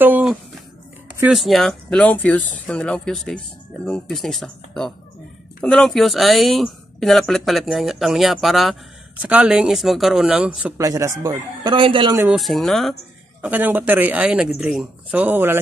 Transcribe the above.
Itong fuse niya, dalawang fuse, yung dalawang fuse guys, dalawang fuse na isa. Ito. Itong dalawang fuse ay pinalapalit-palit lang niya para sakaling is magkaroon ng supply sa dashboard. Pero hindi alam ni Bossing na ang kanyang battery ay nag-drain. So, wala na.